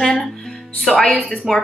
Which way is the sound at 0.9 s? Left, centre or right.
Centre.